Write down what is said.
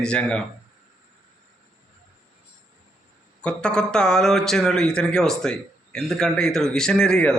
నిజంగా. కొత్త కొత్త ఆలోచనలు ఇతనికే వస్తాయి, ఎందుకంటే ఇతడు విషనరీ కదా.